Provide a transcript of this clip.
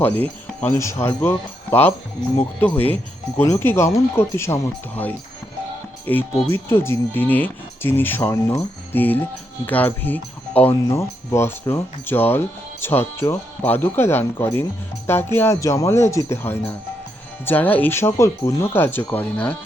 ফলে মানুষ সর্ব পাপ মুক্ত হয়ে গোলকে গমন করতে সমর্থ হয়। এই পবিত্র দিনে যিনি স্বর্ণ, তিল, গাভী, অন্ন, বস্ত্র, জল, ছত্র, পাদুকা দান করেন, তাকে আর যমালয়ে যেতে হয় না। যারা এই সকল পুণ্য কার্য করে না,